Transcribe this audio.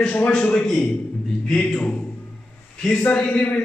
সময় শুধু কি? V2। Future.